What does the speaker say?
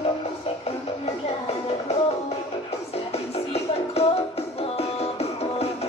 Musikang naglalaro sa isipan ko.